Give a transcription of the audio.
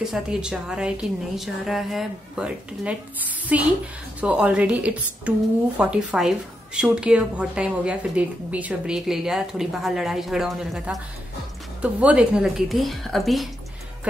के साथ ये जा रहा है कि नहीं जा रहा है, but let's see. So already it's 2:45, shoot किए बहुत टाइम हो गया, फिर बीच में ब्रेक ले लिया, थोड़ी बाहर लड़ाई झगड़ा होने लगा था तो वो देखने लगी थी। अभी।